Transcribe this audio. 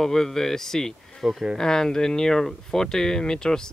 With the sea. Okay. And near 40 meters.